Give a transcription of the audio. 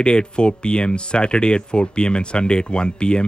At 4 p.m., Saturday at 4 p.m., and Sunday at 1 p.m.